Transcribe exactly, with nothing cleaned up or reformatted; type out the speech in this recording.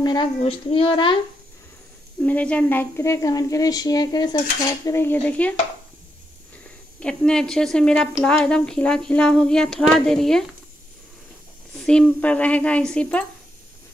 मेरा गोश्त भी हो रहा है। मेरे चैनल लाइक करें, कमेंट करें, शेयर करें, सब्सक्राइब करें। ये देखिए कितने अच्छे से मेरा पुलाव एकदम खिला खिला हो गया। थोड़ा देर ये सिम पर रहेगा, इसी पर।